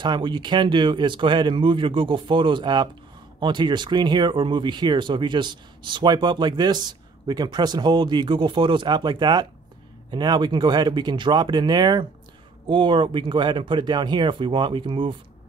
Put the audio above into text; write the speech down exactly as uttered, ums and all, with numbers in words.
Time, what you can do is go ahead and move your Google Photos app onto your screen here or move it here. So if you just swipe up like this, we can press and hold the Google Photos app like that. And now we can go ahead and we can drop it in there, or we can go ahead and put it down here if we want. We can move